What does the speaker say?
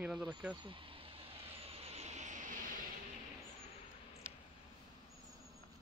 Mirando las casas.